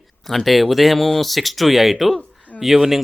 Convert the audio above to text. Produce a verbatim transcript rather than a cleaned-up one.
అంటే ఉదయము six to eight, evening.